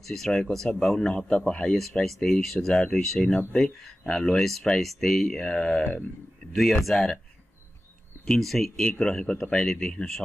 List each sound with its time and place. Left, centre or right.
0.0 s speech: centre
1.8 s speech: centre
6.5 s speech: centre
8.3 s speech: centre